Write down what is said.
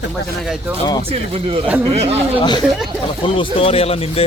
ತುಂಬಾ ಚೆನ್ನಾಗಾಯ್ತು. ಫುಲ್ ಉಸ್ತುವಾರಿ ಎಲ್ಲ ನಿಮ್ದೇ.